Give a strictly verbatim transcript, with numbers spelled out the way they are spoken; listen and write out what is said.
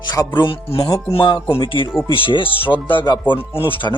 সাবরুম মহকুমা কমিটির অফিসে শ্রদ্ধা জ্ঞাপন অনুষ্ঠানে।